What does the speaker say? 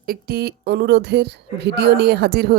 একটি অনুরোধের ভিডিও নিয়ে হাজির।